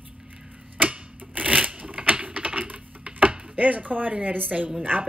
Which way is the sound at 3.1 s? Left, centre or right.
Right.